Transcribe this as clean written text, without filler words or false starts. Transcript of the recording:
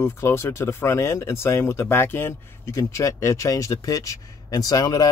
Move closer to the front end, and same with the back end. You can change the pitch and sound of that.